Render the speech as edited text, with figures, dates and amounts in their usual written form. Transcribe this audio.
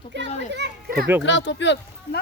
Top yok abi. Top yok mu? Kral top yok.